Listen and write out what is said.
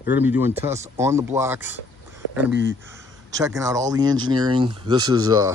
They're gonna be doing tests on the blocks. They're gonna be checking out all the engineering. This is